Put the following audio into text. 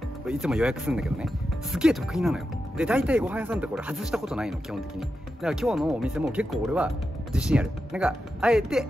いつも予約するんだけどね、すげえ得意なのよ。で、大体ご飯屋さんってこれ外したことないの、基本的に。だから今日のお店も結構俺は自信ある。なんかあえて。